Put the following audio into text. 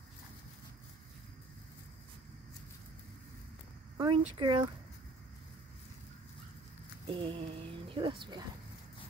Orange girl. And who else we got?